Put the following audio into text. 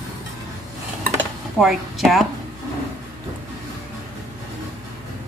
Pork chop.